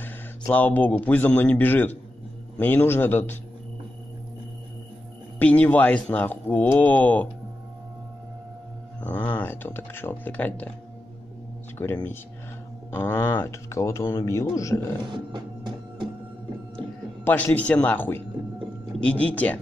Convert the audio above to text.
Слава богу, пусть за мной не бежит. Мне не нужен этот Пеннивайз, нахуй. О! А, это он так решил отвлекать, да? Кстати говоря, миссия. А, тут кого-то он убил уже, да? Пошли все нахуй. Идите.